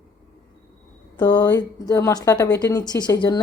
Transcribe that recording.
তো ওই মশলাটা বেটে নিচ্ছি সেই জন্য।